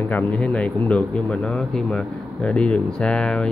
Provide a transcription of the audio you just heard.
Cầm như thế này cũng được, nhưng mà nó khi mà đi đường xa.